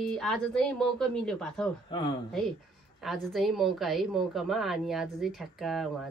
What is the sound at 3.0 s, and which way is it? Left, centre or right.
Speech, centre.